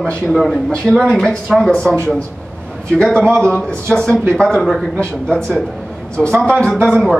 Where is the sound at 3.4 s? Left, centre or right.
Centre.